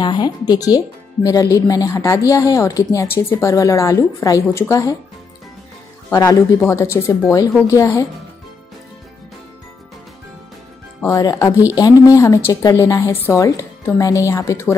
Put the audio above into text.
है। देखिए मेरा लिड मैंने हटा दिया है और कितने अच्छे से परवल और आलू फ्राई हो चुका है और आलू भी बहुत अच्छे से बॉयल हो गया है। और अभी एंड में हमें चेक कर लेना है सॉल्ट, तो मैंने यहाँ पे थोड़ा